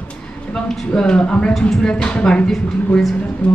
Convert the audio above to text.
এবং আমরা চুঁচুড়াতে একটা বাড়িতে শুটিং করেছিলাম এবং।